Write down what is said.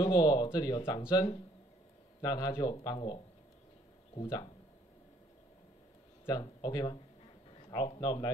如果这里有掌声，那他就帮我鼓掌，这样 OK 吗？好，那我们来。